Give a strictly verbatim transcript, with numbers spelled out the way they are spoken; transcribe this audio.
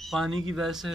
पानी की वजह से।